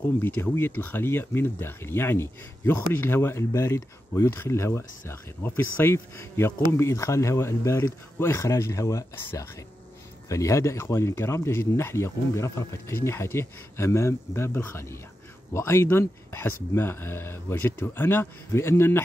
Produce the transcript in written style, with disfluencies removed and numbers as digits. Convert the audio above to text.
بتهوية الخلية من الداخل، يعني يخرج الهواء البارد ويدخل الهواء الساخن، وفي الصيف يقوم بإدخال الهواء البارد وإخراج الهواء الساخن. فلهذا إخواني الكرام تجد النحل يقوم برفرفة أجنحته أمام باب الخلية. وأيضا حسب ما وجدته أنا بأن النحل.